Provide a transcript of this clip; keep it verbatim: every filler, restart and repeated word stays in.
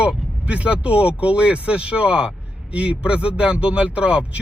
Після того, коли С Ш А і президент Дональд Трамп.